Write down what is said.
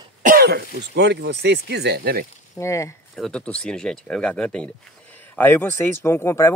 Os clones que vocês quiserem, né, bem? É. Eu tô tossindo, gente, é garganta ainda. Aí vocês vão comprar.